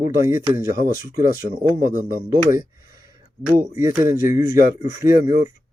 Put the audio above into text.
Buradan yeterince hava sirkülasyonu olmadığından dolayı bu yeterince rüzgar üfleyemiyor.